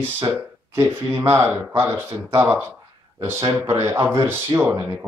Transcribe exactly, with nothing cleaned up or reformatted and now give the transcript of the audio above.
Che Filimario, il quale ostentava eh, sempre avversione nei